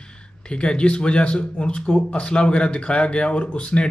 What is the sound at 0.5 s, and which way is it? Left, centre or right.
Speech, left.